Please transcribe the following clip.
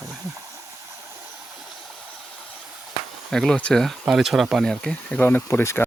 এগুলো হচ্ছে পাহাড়ি ছড়া পানি আর কি, এগুলো অনেক পরিষ্কার।